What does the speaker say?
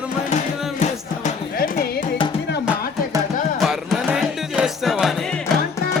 చేస్తామని. మీరిచ్చిన మాట కదా. పర్మనెంట్ చేస్తామని. కాంట్రాక్ట్.